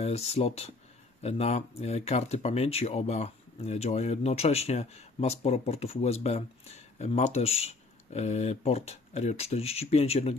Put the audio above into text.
Slot na karty pamięci, oba działają jednocześnie. Ma sporo portów USB, ma też port RJ45 1